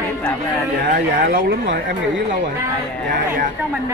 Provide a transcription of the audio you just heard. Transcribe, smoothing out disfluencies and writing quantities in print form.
Dạ, lâu lắm rồi, em nghỉ lâu rồi. Dạ. Cho mình.